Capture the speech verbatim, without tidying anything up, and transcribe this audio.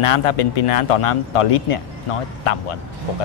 น้ำถ้าเป็นปริมาณน้ำต่อน้ำต่อลิตรเนี่ยน้อยต่ำกว่าปก